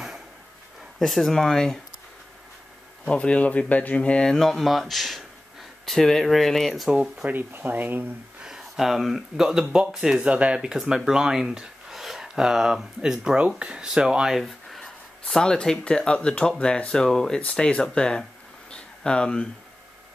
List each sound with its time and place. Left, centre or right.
0.9 s speech: centre
3.1 s speech: centre
4.3 s speech: centre
7.2 s speech: right
8.4 s speech: centre
14.4 s speech: centre
18.7 s a sound: centre